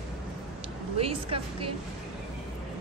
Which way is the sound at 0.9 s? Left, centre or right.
Centre.